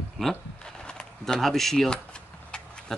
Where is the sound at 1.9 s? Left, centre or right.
Centre.